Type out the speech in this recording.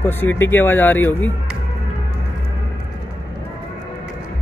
को सीटी की आवाज़ आ रही होगी।